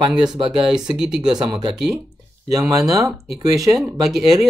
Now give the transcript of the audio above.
Panggil sebagai segitiga sama kaki, yang mana equation bagi area.